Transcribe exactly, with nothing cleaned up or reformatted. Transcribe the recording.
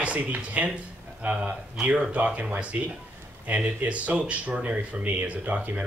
Obviously the tenth uh, year of Doc N Y C, and it is so extraordinary for me as a documentary.